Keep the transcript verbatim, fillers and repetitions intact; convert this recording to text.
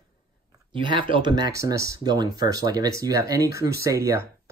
You have to open Maximus going first. Like if it's you have any Crusadia